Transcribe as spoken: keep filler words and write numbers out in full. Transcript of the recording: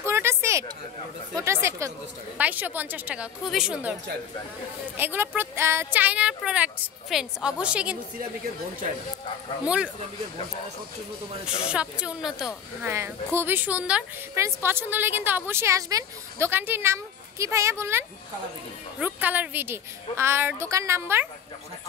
পুরোটা সেট, পুরোটা সেট কত? বাইশশো পঞ্চাশ টাকা। খুবই সুন্দর। এগুলো চায়নার প্রোডাক্ট ফ্রেন্ডস, অবশ্যই কিন্তু সিরামিকের বোন চায়না, মূল সিরামিকের বোন চায়না সবচেয়ে উন্নত মানের, সবচেয়ে উন্নত। হ্যাঁ, খুবই সুন্দর ফ্রেন্ডস, পছন্দ হলে কিন্তু অবশ্যই আসবেন। দোকানটির নাম কি ভাইয়া বললেন? রূপ কালার বিডি। আর দোকান নাম্বার?